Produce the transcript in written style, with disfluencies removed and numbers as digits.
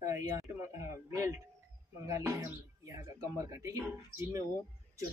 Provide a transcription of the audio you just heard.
यहाँ बेल्ट मंगा लिया है हमने यहाँ का कमर का, ठीक है, जिनमें वो।